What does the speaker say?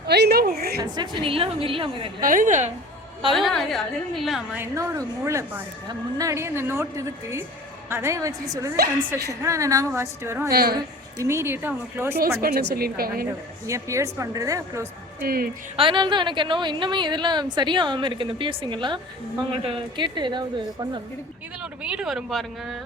I know. Construction இல்லாம இல்லாம. அதுதான். ஆனா அதுவும் இல்லாம இன்னொரு மூளை பாருங்க, முன்னாடியே அந்த நோட் இருக்கு, அதை வச்சு சொல்லுது கன்ஸ்ட்ரக்ஷன் தான். ஆனா நாங்க வாசிட்டு வரோம். அது ஒரு இமீடியட்டா அவங்க க்ளோஸ் பண்ண சொல்லியிருக்காங்க. ஏன் பியர்ஸ் பண்றதை க்ளோஸ். அதனால தான் எனக்கு என்னவோ இன்னுமே இதெல்லாம் சரியாகாம இருக்கு. இந்த பியர்சிங் எல்லாம் அவங்கள்ட்ட கேட்டு ஏதாவது பண்ணணும். இதுல ஒரு வீடு வரும் பாருங்க.